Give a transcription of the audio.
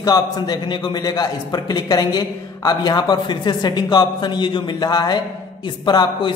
का ऑप्शन देखने को मिलेगा, इस पर क्लिक करेंगे। अब यहाँ पर फिर से सेटिंग का ऑप्शन ये जो मिल रहा है इस पर आपको।